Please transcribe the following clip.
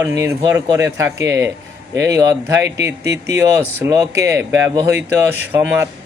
নির্ভর করে থাকে। এই অধ্যায়টি তৃতীয় শ্লোকে ব্যবহৃত।